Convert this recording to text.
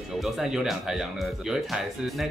楼上有两台养乐车，有一台是那。